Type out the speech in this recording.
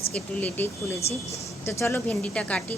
আজকে একটু লেটেই খুলেছি। তো চলো ভেন্ডিটা কাটি।